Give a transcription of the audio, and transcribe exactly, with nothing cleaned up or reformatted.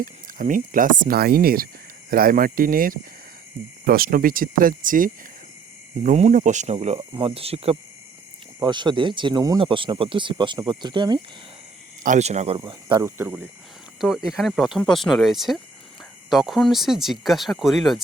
আমি ক্লাস নাইনের রায়মার্টিনের প্রশ্নবিচিত্রার যে নমুনা প্রশ্নগুলো, মধ্যশিক্ষা পর্ষদের যে নমুনা প্রশ্নপত্র, সেই প্রশ্নপত্রটি আমি আলোচনা করব, তার উত্তরগুলি। তো এখানে প্রথম প্রশ্ন রয়েছে, তখন সে জিজ্ঞাসা করিল।